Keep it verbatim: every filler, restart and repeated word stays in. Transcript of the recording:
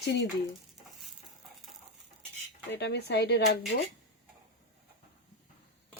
চিনি দিয়ে। তো এটা আমি সাইডে রাখবো।